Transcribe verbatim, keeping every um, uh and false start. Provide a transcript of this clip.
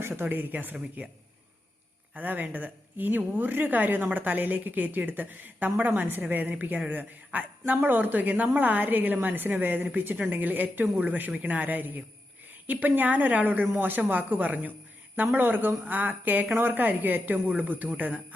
സന്തോഷത്തോടെ ഇരിക്കാൻ ശ്രമിക്കുക, അതാ വേണ്ടത്. ഇനി ഒരു കാര്യവും നമ്മുടെ തലയിലേക്ക് കയറ്റിയെടുത്ത് നമ്മുടെ മനസ്സിനെ വേദനിപ്പിക്കാനൊരു, നമ്മൾ ഓർത്ത് നോക്കിയാൽ നമ്മൾ ആരെങ്കിലും മനസ്സിനെ വേദനിപ്പിച്ചിട്ടുണ്ടെങ്കിൽ ഏറ്റവും കൂടുതൽ വിഷമിക്കണ ആരായിരിക്കും? ഇപ്പം ഞാനൊരാളോടൊരു മോശം വാക്ക് പറഞ്ഞു, നമ്മൾ ഓർക്കും ആ കേൾക്കണവർക്കായിരിക്കും ഏറ്റവും കൂടുതൽ ബുദ്ധിമുട്ടെന്ന്.